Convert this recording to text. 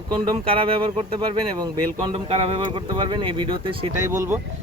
Condom কারা ব্যবহার করতে পারবেন এবং বেল কন্ডম কারা ব্যবহার করতে পারবেন এই ভিডিওতে সেটাই বলবো।